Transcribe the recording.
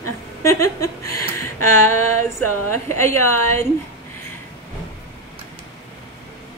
So, ayun.